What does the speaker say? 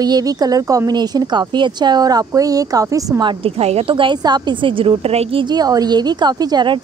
ये भी colour combination काफ़ी अच्छा है और आपको ये काफ़ी स्मार्ट दिखाएगा। तो गाइस आप इसे ज़रूर ट्राई कीजिए और ये भी काफ़ी ज़्यादा।